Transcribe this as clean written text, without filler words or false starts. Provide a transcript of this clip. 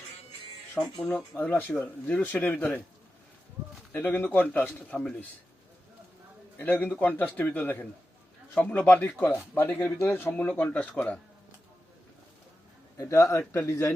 সম্পূর্ণ জিরো শেডের ভিতরে। এটা কিন্তু কন্ট্রাস্ট থামিলিস, এটা কিন্তু কন্ট্রাস্টের ভিতরে দেখেন, সম্পূর্ণ বাটিক করা, বাটিকের ভিতরে সম্পূর্ণ কন্ট্রাস্ট করা। এটা আরেকটা ডিজাইন।